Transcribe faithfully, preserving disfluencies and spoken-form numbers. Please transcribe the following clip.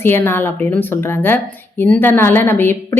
நாள் அப்படின்னு சொல்கிறாங்க. இந்த நாளை நம்ம எப்படி